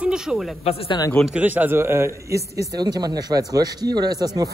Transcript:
In der Schule. Was ist denn ein Grundgericht? Also isst irgendjemand in der Schweiz Rösti oder ist das nur